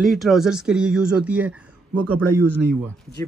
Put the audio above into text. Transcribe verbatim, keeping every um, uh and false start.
Trousers के लिए use होती है, वो कपड़ा यूज़ नहीं हुआ। जी।